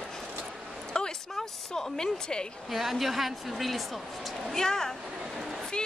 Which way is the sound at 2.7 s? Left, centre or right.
Centre.